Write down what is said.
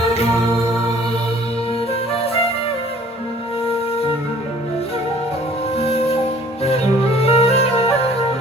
(no speech)